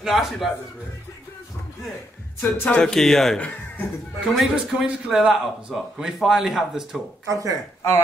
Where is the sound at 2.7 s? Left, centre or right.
Centre.